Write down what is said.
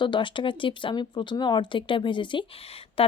তো 10 টাকার চিপস আমি প্রথমে অর্ধেকটা ভেজেছি।